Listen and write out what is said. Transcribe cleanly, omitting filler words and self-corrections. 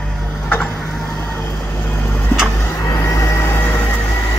(no speech)